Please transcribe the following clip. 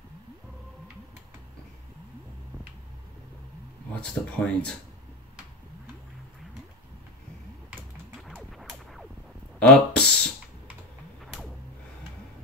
What's the point? Ups.